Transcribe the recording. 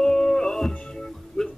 Us with.